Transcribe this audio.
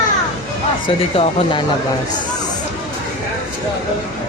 So dito ako lalabas.